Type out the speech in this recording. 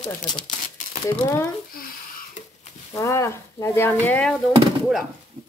Attends. C'est bon. Voilà, la dernière, donc, oh là.